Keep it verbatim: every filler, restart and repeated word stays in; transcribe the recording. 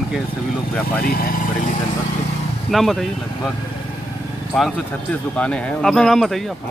के सभी लोग व्यापारी हैं बरेली जनपद के। नाम बताइए। लगभग पाँच सौ छत्तीस दुकानें हैं। अपना नाम बताइए।